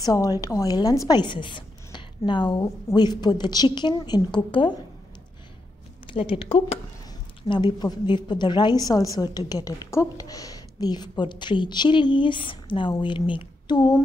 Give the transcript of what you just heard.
Salt, oil and spices. Now we've put the chicken in cooker. Let it cook. Now we've put the rice also to get it cooked. We've put 3 chilies. Now we'll make toum.